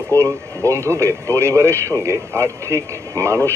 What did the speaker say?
সকল বন্ধুদের পরিবারের সঙ্গে আর্থিক, মানসিক।